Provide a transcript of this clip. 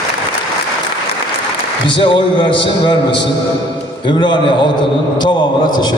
Bize oy versin vermesin, Ümraniye halkının tamamına teşekkür.